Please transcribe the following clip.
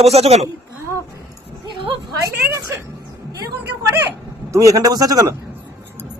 বসে আছো কেন? বাবা, ভয় লেগে গেছে। এরকম কেউ করে? তুমি এখানটা বসে আছো কেন?